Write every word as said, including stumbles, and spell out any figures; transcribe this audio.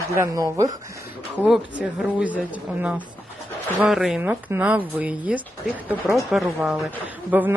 Для нових. Хлопці грузять у нас тваринок на виїзд, тих, хто прооперували. Бо в